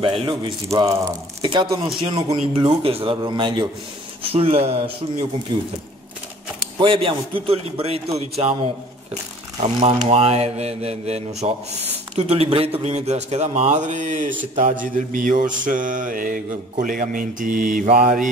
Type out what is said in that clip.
Bello questi qua, peccato non siano con il blu, che sarebbero meglio sul mio computer. Poi abbiamo tutto il libretto, diciamo, a manuale, non so, tutto il libretto prima della scheda madre, settaggi del BIOS e collegamenti vari.